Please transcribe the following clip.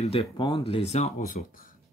Ils dépendent les uns aux autres.